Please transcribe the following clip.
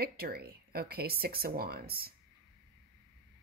Victory. Okay, Six of Wands.